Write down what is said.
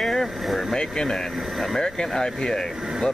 Here we're making an American IPA.